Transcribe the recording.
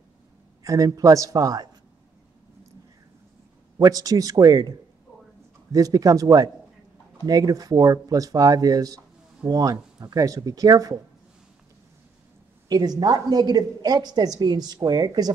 And then plus 5. What's 2 squared? 4. This becomes what? Negative 4 plus 5 is 1. Okay, so be careful. It is not negative x that's being squared, because